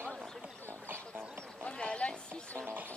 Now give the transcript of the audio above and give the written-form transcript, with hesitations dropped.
Ouais, mais là, ici, c'est.